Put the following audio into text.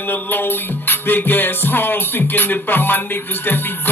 In a lonely big ass home, thinking about my niggas that be gone.